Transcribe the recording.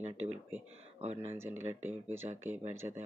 Table पे और non gender table पे जाके बैठ जाता है।